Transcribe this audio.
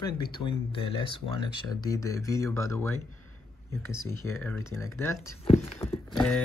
Between the last one, actually I did the video, by the way. You can see here everything like that.